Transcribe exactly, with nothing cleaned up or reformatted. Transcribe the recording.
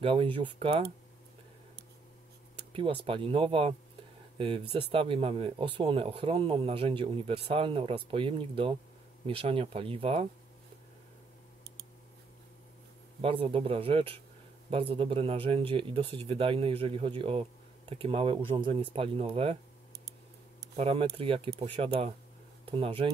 Gałęziówka, piła spalinowa. W zestawie mamy osłonę ochronną, narzędzie uniwersalne oraz pojemnik do mieszania paliwa. Bardzo dobra rzecz, bardzo dobre narzędzie i dosyć wydajne, jeżeli chodzi o takie małe urządzenie spalinowe. Parametry, jakie posiada to narzędzie.